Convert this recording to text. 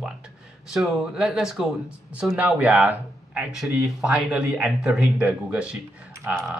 Want. So let's go. So now we are actually finally entering the Google Sheet.